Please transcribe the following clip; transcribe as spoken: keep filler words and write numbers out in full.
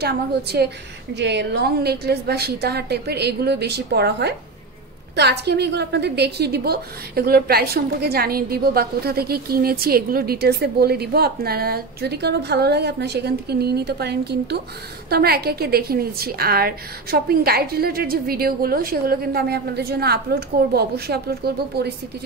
আমার হচ্ছে যে লং নেকলেস বা সীতাহার টাইপের এগুলো বেশি পরা হয়। তো আজকে আমি এগুলো আপনাদের দেখিয়ে দিব, এগুলোর প্রাইস সম্পর্কে জানিয়ে দিব বা কোথা থেকে কিনেছি এগুলো ডিটেলসে বলে দিব। আপনারা যদি কারো ভালো লাগে আপনারা সেখান থেকে নিয়ে নিতে পারেন কিন্তু। তো আমরা একে একে দেখে নিচ্ছি। আর shopping guide related যে ভিডিওগুলো সেগুলো কিন্তু আমি আপনাদের জন্য আপলোড করব, অবশ্যই আপলোড করব। পরিস্থিতি।